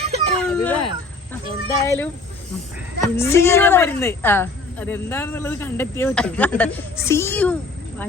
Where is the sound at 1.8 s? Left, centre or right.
Centre.